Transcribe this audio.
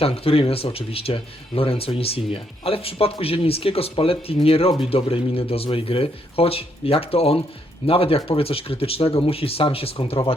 Którym jest oczywiście Lorenzo Insigne. Ale w przypadku Zielińskiego Spalletti nie robi dobrej miny do złej gry, choć jak to on, nawet jak powie coś krytycznego, musi sam się skontrować.